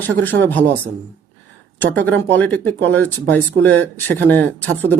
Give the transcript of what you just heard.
আশা করি সবাই ভালো আছেন। চট্টগ্রাম পলিটেকনিক কলেজ বা স্কুলে সেখানে ছাত্রদের।